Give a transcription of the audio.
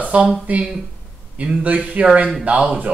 Something in the here and now죠.